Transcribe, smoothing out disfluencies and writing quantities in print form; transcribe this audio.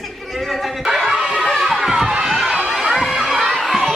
Evet.